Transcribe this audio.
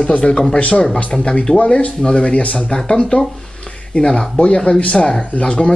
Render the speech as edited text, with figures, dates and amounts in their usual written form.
Saltos del compresor bastante habituales, no debería saltar tanto. Y nada, voy a revisar las gomas.